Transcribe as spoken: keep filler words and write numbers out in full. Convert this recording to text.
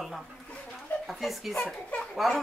Xafiiskiisa. Waan.